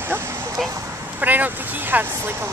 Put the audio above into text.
No? Okay. But I don't think he has like a